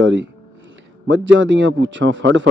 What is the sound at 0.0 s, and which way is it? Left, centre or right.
Speech, right.